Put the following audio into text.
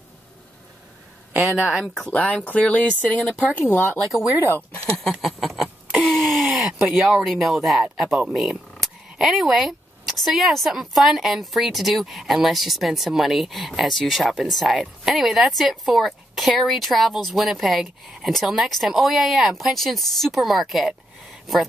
And I'm clearly sitting in the parking lot like a weirdo. But you already know that about me. Anyway, so yeah, something fun and free to do unless you spend some money as you shop inside. Anyway, that's it for Carrie Travels Winnipeg. Until next time. Oh, yeah, punch in supermarket for